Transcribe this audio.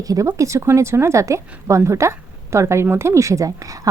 রেখে দেবো কিছুক্ষণের জন্য, যাতে গন্ধটা তরকারির মধ্যে মিশে যায়।